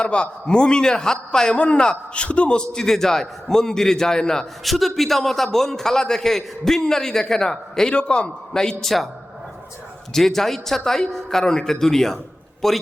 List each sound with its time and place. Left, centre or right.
0.0 s a man's voice: centre
2.7 s a man's voice: centre
4.6 s a man's voice: centre
7.9 s a man's voice: left
8.8 s a man's voice: centre
10.1 s a man's voice: centre